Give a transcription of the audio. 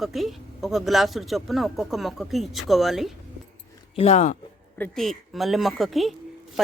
మొక్కకి ఒక గ్లాసు చొప్పున ఒక్కొక్క మొక్కకి ఇచ్చుకోవాలి. ఇలా ప్రతి మల్లె మొక్కకి.